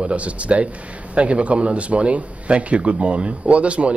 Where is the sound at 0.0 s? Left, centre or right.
Right.